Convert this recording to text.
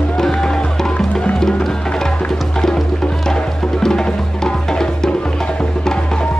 (no speech)